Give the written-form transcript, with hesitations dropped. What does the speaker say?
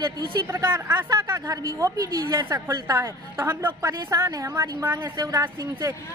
उसी प्रकार आशा का घर भी ओपीडी जैसा खुलता है, तो हम लोग परेशान हैं। हमारी मांग है शिवराज सिंह से।